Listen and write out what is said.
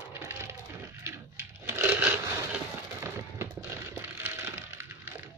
(no speech)